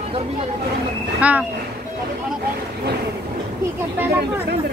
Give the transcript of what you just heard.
हाँ। ठीक है, पहला।